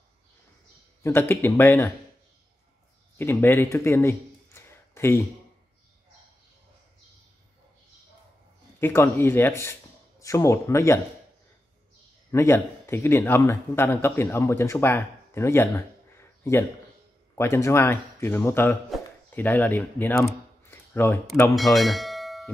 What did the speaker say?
Chúng ta kích điểm B này, kích điểm B đi trước tiên đi, thì cái con IRF số 1 nó dẫn thì cái điện âm này, chúng ta đang cấp điện âm vào chân số 3 thì nó dẫn này, nó dẫn qua chân số 2 chuyển về motor, thì đây là điện âm. Rồi đồng thời này.